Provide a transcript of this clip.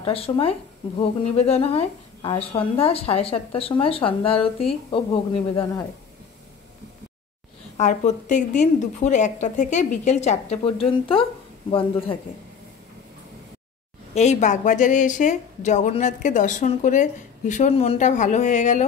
9টার সময় ভোগ নিবেদন হয়, আর সন্ধ্যা 7:30টার সময় সন্ধ্যা আরতি ও ভোগ নিবেদন হয়। আর প্রত্যেক দিন দুপুর 1টা থেকে বিকেল 4টে পর্যন্ত বন্ধ থাকে। এই বাগবাজারে এসে জগন্নাথকে দর্শন করে ভীষণ মনটা ভালো হয়ে গেল।